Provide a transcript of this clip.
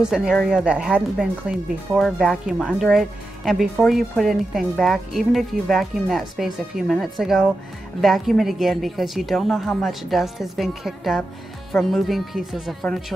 An area that hadn't been cleaned before, vacuum under it, and before you put anything back, even if you vacuumed that space a few minutes ago, vacuum it again because you don't know how much dust has been kicked up from moving pieces of furniture.